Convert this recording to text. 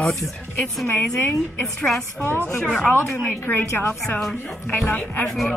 It's amazing. It's stressful, but we're all doing a great job, so I love every